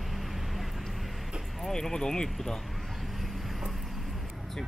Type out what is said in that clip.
아, 이런 거 너무 이쁘다. 지금.